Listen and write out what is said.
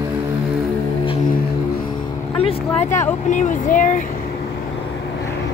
I'm just glad that opening was there.